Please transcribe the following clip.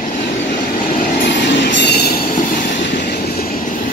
(no speech)